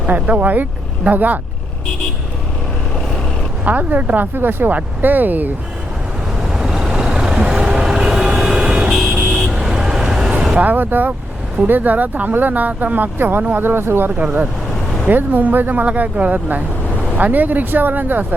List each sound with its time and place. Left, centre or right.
0.1 s speech: right
3.7 s speech: right
6.5 s vehicle: centre
8.9 s vehicle: centre
10.6 s speech: right
13.6 s speech: right
15.0 s speech: right